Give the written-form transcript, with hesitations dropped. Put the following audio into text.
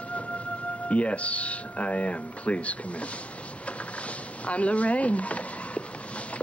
Yes, I am. Please come in. I'm Lorraine.